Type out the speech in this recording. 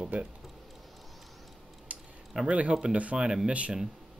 Bit. I'm really hoping to find a mission.